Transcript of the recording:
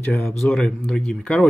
обзоры другими. Короче,